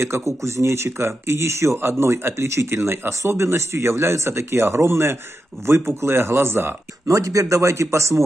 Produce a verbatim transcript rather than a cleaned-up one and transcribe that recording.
Как у кузнечика. И еще одной отличительной особенностью являются такие огромные выпуклые глаза. Ну а теперь давайте посмотрим.